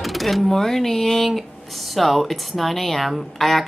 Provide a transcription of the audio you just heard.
Good morning. So it's 9 a.m. I